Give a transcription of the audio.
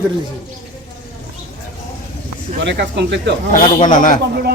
ঘরের কাজ কমপ্লিট তো? টাকা টোকা না না।